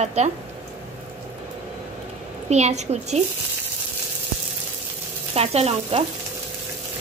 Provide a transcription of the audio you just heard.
পাতা, পেঁয়াজ কুচি, কাঁচা লঙ্কা।